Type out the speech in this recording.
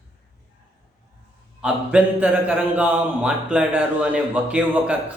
అభ్యంతరకరంగా మాట్లాడారు అనే ఒకే ఒక